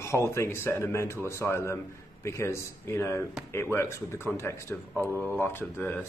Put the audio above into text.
Whole thing is set in a mental asylum because, you know, it works with the context of a lot of the